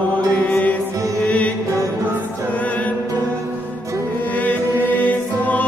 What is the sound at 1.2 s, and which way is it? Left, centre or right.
Mantra, centre.